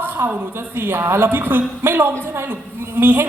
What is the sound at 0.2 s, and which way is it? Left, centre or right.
A woman's voice, right.